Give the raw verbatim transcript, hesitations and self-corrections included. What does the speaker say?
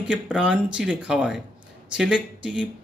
প্রাণ চিরে খাওয়ায়। ছেলেটি।